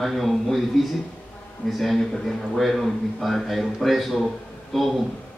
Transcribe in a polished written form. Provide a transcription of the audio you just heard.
Año muy difícil. En ese año perdí a mi abuelo, mis padres cayeron presos, todo junto.